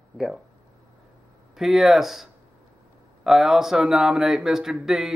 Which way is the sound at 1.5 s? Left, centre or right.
Centre.